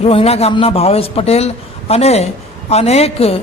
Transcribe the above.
રોહિણા ગામના ભાવેશ પટેલ અને અનેક.